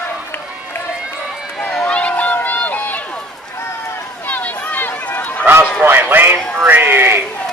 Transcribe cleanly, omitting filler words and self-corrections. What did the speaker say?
Cross point, lane 3.